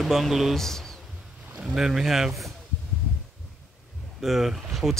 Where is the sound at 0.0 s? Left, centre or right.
Centre.